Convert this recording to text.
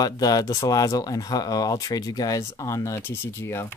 The Salazzle and Ho-Oh, I'll trade you guys on the TCGO.